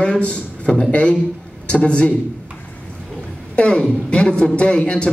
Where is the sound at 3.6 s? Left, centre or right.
Left.